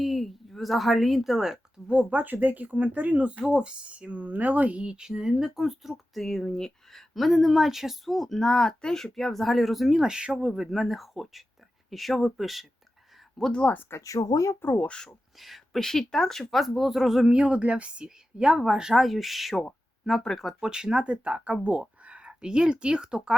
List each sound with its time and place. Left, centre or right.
0.0 s a woman's voice: centre
1.9 s speech: right; by 7.0 s centre
7.1 s speech: centre
10.0 s speech: centre
10.4 s speech: centre
13.9 s speech: left
14.8 s speech: centre
15.4 s speech: centre
17.2 s speech: right; by 20.6 s centre
20.6 s speech: centre